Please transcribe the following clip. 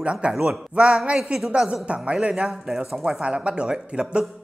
Đáng kể luôn. Và ngay khi chúng ta dựng thẳng máy lên nhá, để cho sóng wifi nó bắt được ấy, thì lập tức.